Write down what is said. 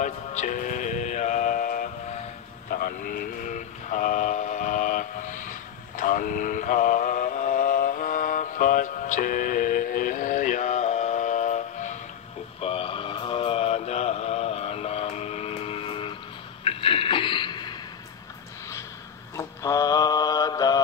Paccayā taṇhā, taṇhā paccayā upādānaṃ.